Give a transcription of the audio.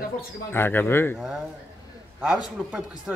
Forza che manca. Ah, capito? Ah, visto quello Peppe che sta.